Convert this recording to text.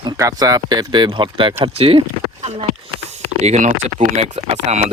কাঁচা পেঁপে ভর্তা খাচ্ছি। এখানে হচ্ছে প্রোম্যাক্স আছে আমাদের।